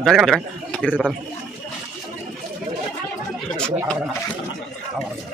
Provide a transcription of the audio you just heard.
धीरे धीरे।